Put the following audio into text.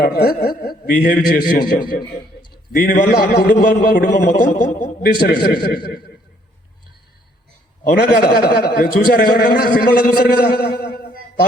Behave చేస్తూ ఉంటారు. దీనివల్ల ఆ కుటుంబం మొత్తం డిస్టర్బెన్స్. అవునా కదా? మీరు చూసారు ఎవరైనా సినిమాలో చూసారు కదా?